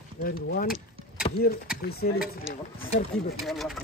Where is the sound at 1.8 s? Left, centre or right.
Left.